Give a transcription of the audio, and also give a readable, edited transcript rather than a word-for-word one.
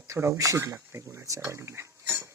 थोडा उशीर लागते गुळाच्या वडीला.